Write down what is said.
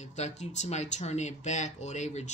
Like you, somebody turn their back or they reject.